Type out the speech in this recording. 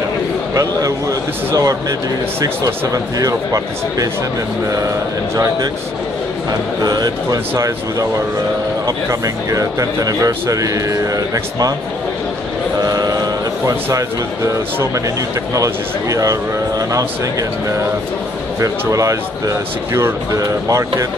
Well, this is our maybe sixth or seventh year of participation in Gitex, and it coincides with our upcoming 10th anniversary next month. It coincides with so many new technologies we are announcing in virtualized, secured market.